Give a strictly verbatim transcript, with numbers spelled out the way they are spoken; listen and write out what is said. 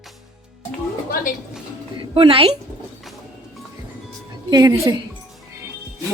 ও নাই, কে এনেছে?